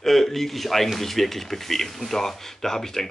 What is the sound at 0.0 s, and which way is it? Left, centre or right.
A man's voice, centre.